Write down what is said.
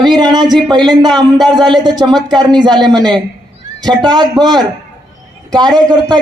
रवी राणाजी पहिल्यांदा आमदार झाले तर चमत्कार नाही झाले म्हणे. छटाकभर कार्यकर्ता.